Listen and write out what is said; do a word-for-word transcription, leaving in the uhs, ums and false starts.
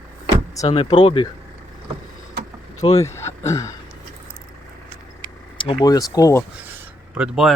Це не пробіг, той обов'язково придбає.